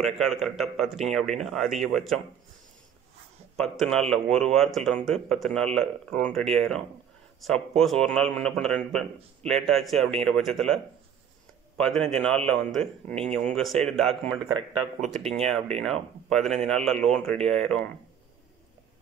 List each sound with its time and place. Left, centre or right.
0.0 s a man's voice: centre
3.5 s a man's voice: centre
14.5 s speech: right
15.0 s a man's voice: centre